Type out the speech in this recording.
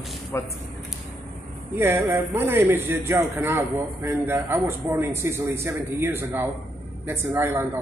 What? Yeah, my name is Joe Cannavo, and I was born in Sicily 70 years ago. That's an island of